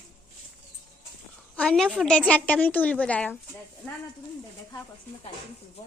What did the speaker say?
অনেক ফুটেছে, একটা আমি তুলবো, দাঁড়াও। না না, তুমি দেখাও, কত সুন্দর কাঞ্চন ফুল।